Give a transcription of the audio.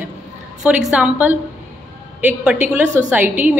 For example, एक particular society.